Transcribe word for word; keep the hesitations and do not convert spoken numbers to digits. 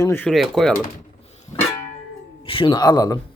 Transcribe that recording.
Şunu şuraya koyalım. Şunu alalım.